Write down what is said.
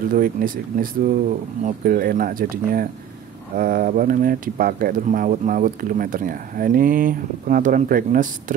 Itu Ignis tuh mobil enak jadinya, apa namanya, dipakai terus mawut-mawut kilometernya. Nah, ini pengaturan brightness.